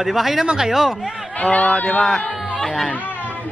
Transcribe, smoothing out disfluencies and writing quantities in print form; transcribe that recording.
Di ba? Kayo naman kayo. Oh, di ba? Ayan.